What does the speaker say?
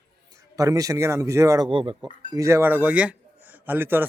ಪರ್ಮಿಷನ್ಗೆ ನಾನು ವಿಜಯವಾಡಕ್ಕೆ ಹೋಗಬೇಕು. ವಿಜಯವಾಡಕ್ಕೆ ಹೋಗಿ ಅಲ್ಲಿ.